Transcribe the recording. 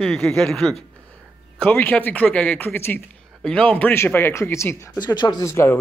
Captain Crook. Call me Captain Crook. I got crooked teeth. You know I'm British if I got crooked teeth. Let's go talk to this guy over.